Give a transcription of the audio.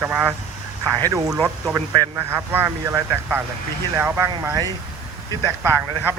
จะมาถ่ายให้ดูรถตัวเป็นๆนะครับ ว่ามีอะไรแตกต่างจากปีที่แล้วบ้างไหมที่แตกต่างเลยนะครับ